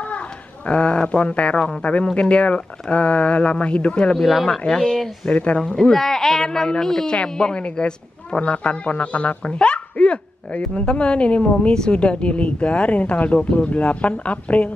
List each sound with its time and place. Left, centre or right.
0.0 s a sound: left
1.8 s speech: left
4.2 s speech: centre
4.5 s speech: centre
5.3 s speech: left
5.7 s speech: centre; by 14.7 s left